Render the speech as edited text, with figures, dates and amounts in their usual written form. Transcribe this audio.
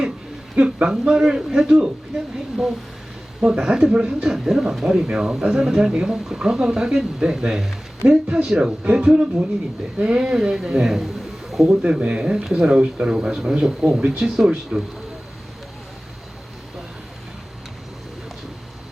이게 막말을 해도 그냥 뭐 나한테 별로 상처 안 되는 막말이면 딴 사람한테 하는 얘기면 그런가 보다 하겠는데 네. 내 탓이라고 대표는 본인인데 네. 네. 그거 때문에 퇴사를 하고 싶다라고 말씀을 하셨고 우리 칫솔 씨도.